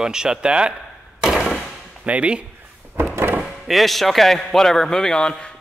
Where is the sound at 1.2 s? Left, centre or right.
Centre.